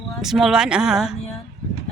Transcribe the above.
Small one, aha. Onion.